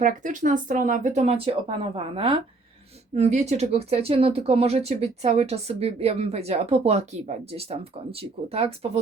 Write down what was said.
Praktyczna strona, wy to macie opanowane, wiecie, czego chcecie, no tylko możecie być cały czas sobie, ja bym powiedziała, popłakiwać gdzieś tam w kąciku, tak? Z powodu